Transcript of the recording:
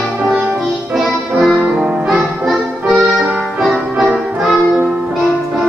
Puikytė kvak, kvak, kvak, kvak, kvak, kvak, kvak, bet.